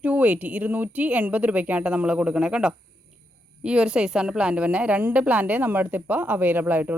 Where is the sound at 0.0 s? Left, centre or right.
Right.